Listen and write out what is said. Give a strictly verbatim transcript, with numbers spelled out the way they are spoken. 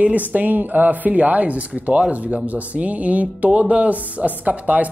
Eles têm uh, filiais, escritórios, digamos assim, em todas as capitais.